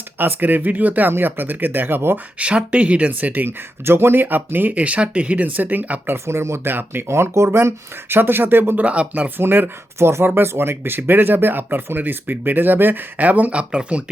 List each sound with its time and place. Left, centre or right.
0.2 s speech: right
2.1 s speech: right
3.1 s speech: right
3.8 s speech: right
4.7 s speech: right
6.2 s speech: right
6.7 s speech: right
7.1 s speech: right
8.1 s speech: right
8.8 s speech: right
9.4 s speech: right; by 14.0 s centre